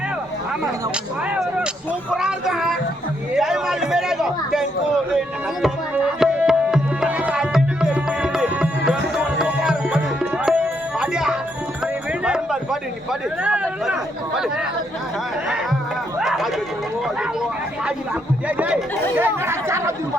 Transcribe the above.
ஆமா, சூப்பரா இருக்கும். ஜெயமாலி மாரி இருக்கும். தென்கூடு தென்கூடு சூப்பரா இருக்கும். படு பாடியா வரும் பாரு, பாடு நீ பாடு படு. ஐயோ ஐயோ, டேய் டேய் டேய், என்னடா சேரா தூக்கி.